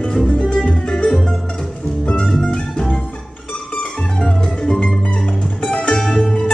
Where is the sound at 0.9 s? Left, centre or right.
Centre.